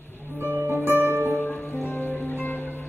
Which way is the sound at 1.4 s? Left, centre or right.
Left.